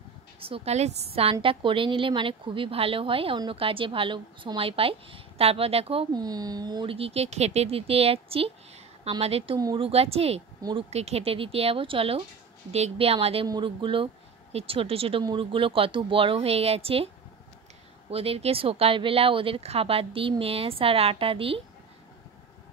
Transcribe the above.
সকালে স্নানটা করে নিলে মানে খুবই ভালো হয়, অন্য কাজে ভালো সময় পাই। তারপর দেখো মুরগিকে খেতে দিতে যাচ্ছি। আমাদের তো মুরগ আছে, মুরগকে খেতে দিতে যাবো। চলো দেখবে আমাদের মুরগগুলো, এই ছোটো ছোটো মুরগগুলো কত বড় হয়ে গেছে। ওদেরকে সকালবেলা ওদের খাবার দিই, ম্যাশ আর আটা দিই।